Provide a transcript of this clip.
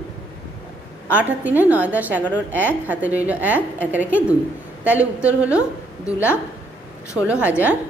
8 আর 3 9, 10, 11-র 1, হাতে রইল 1, 1 রেখে 2। তাহলে উত্তর হলো 2,16,000।